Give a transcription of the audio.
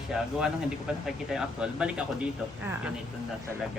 Siya, gawa ng hindi ko pa nakikita yung actual, balik ako dito. Ganito na talaga.